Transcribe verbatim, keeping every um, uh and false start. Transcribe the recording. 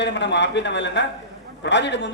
మనం ఆపిన వలన ప్రాజెక్ట్ ముందు.